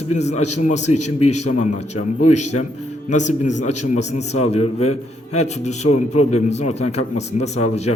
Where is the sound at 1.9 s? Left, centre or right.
Left.